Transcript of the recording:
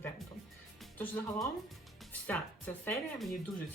Тож загалом вся ця серія мені дуже.